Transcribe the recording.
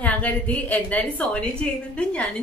ഞാൻ കരുതി എന്തായാലും സോനയും ചെയ്യുന്നുണ്ട്, ഞാനും.